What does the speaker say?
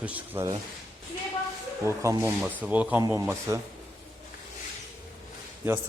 Işıkları. Volkan bombası, volkan bombası. Yastık.